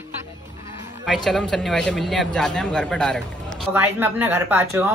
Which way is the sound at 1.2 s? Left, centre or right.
Centre.